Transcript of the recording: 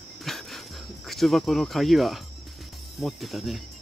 靴箱の鍵は持ってたね。